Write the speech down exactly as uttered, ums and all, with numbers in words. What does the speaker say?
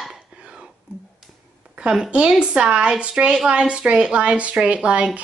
Come inside, straight line, straight line, straight line,